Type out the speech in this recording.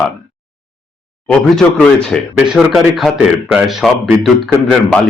অভিযোগ রয়েছে, বেসরকারি খাতের প্রায় সব বিদ্যুৎ কেন্দ্রের মালিক।